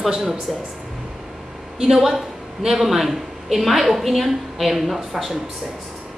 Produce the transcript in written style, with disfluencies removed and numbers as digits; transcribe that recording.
Fashion obsessed. You know what? Never mind. In my opinion, I am not fashion obsessed.